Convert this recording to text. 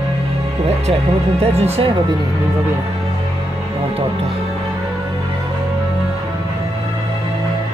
Cioè, come punteggio in sé va bene, mi va bene. 98.